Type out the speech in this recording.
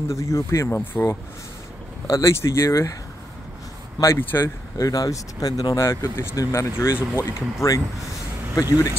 Of the European run for at least a year, maybe two, who knows, depending on how good this new manager is and what he can bring. But you would